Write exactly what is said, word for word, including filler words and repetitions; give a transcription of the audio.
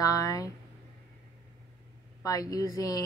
By using